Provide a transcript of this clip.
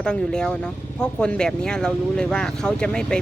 ต้องอยู่แล้วเนาะเพราะคนแบบนี้เรารู้เลยว่าเขาจะไม่ไป